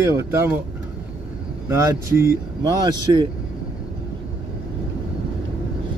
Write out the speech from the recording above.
Lijevo tamo, znači, maše.